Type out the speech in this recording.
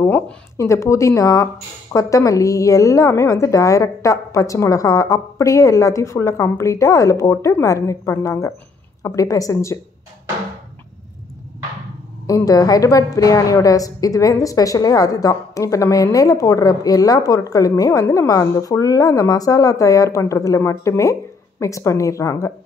இந்த புதினா, கொத்தமல்லி எல்லாமே வந்து டைரெக்டாக பச்சை மிளகா அப்படியே எல்லாத்தையும் ஃபுல்லாக கம்ப்ளீட்டாக அதில் போட்டு மேரினேட் பண்ணாங்க. அப்படியே பிசைஞ்சு. இந்த ஹைதராபாத் பிரியாணியோட இதுவே வந்து ஸ்பெஷலே அதுதான். இப்போ நம்ம எண்ணெயில் போடுற எல்லா பொருட்களுமே வந்து நம்ம அந்த ஃபுல்லாக அந்த மசாலா தயார் பண்ணுறதுல மட்டுமே மிக்ஸ் பண்ணிடுறாங்க.